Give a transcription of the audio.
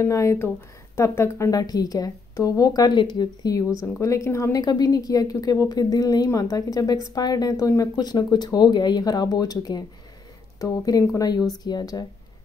आए तो तब तक अंडा ठीक है, तो वो कर लेती थी यूज़ उनको। लेकिन हमने कभी नहीं किया क्योंकि वो फिर दिल नहीं मानता कि जब एक्सपायर्ड हैं तो इनमें कुछ ना कुछ हो गया, ये ख़राब हो चुके हैं, तो फिर इनको ना यूज़ किया जाए।